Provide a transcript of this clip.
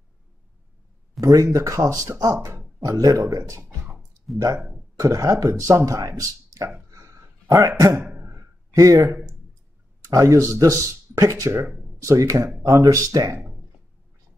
bring the cost up a little bit. That could happen sometimes. Yeah. All right. Here, I use this picture so you can understand.